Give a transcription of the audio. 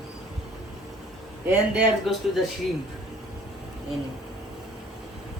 And there goes to the shrimp.